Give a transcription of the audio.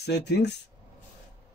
Settings.